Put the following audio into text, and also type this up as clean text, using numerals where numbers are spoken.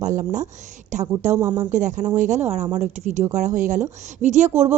পারলাম না। ঠাকুরটাও মাম্মামকে দেখানো হয়ে গেল আর আমারও একটু ভিডিও করা হয়ে গেল। ভিডিও করবো।